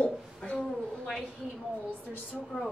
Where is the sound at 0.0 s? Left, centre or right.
Left.